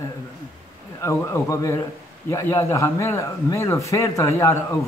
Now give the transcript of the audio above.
Ook alweer, ja, daar gaan meer dan 40 jaar over.